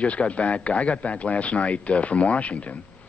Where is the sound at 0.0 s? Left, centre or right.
Left.